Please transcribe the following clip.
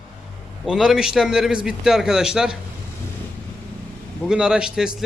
Onarım işlemlerimiz bitti arkadaşlar. Bugün araç teslim.